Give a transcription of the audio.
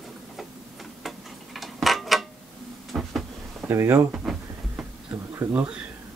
There we go. Let's have a quick look.